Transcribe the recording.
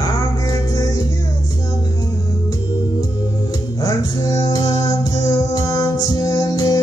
I'll get to you somehow. Until I do, I'm telling.